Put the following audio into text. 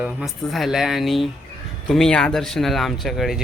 मस्त झालं आहे आणि तुम्ही या दर्शनाला आमच्याकडे.